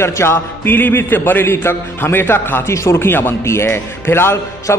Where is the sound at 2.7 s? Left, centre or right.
Left.